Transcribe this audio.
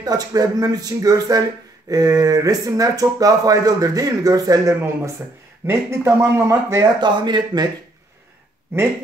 Açıklayabilmemiz için görsel resimler çok daha faydalıdır, değil mi, görsellerin olması? Metni tamamlamak veya tahmin etmek. Metni